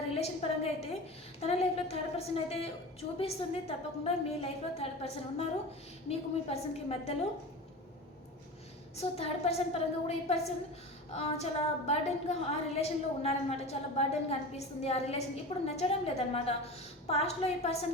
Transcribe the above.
Relation పరంగా అయితే తన లైఫ్లో థర్డ్ పర్సన్ అయితే చూపిస్తుంది. తప్పకుండా మీ లైఫ్లో థర్డ్ పర్సన్ ఉన్నారు మీకు మీ పర్సన్కి మధ్యలో. So third person పరంగా కూడా ఈ పర్సన్ చాలా బర్డెన్గా ఆ రిలేషన్లో ఉన్నారనమాట. చాలా బర్డెన్గా అనిపిస్తుంది ఆ రిలేషన్ ఇప్పుడు నచ్చడం లేదనమాట. పాస్ట్లో ఈ పర్సన్.